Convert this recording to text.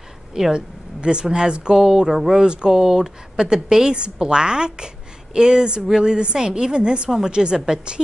You know, this one has gold or rose gold, but the base black is really the same. Even this one, which is a batik,